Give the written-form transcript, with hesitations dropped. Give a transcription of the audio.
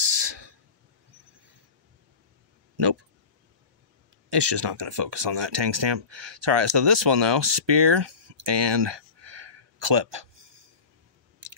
Nope. It's just not going to focus on that tang stamp. It's all right. So this one, though, spear and clip.